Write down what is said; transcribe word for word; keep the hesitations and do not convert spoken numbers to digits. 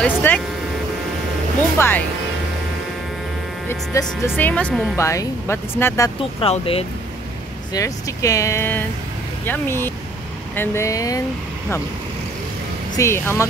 It's like Mumbai. It's just the same as Mumbai, but it's not that too crowded. There's chicken. Yummy. And then, um, see, ang mag